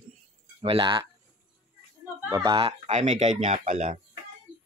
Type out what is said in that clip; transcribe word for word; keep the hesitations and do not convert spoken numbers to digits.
Wala. Baba. Ay, may guide nga pala.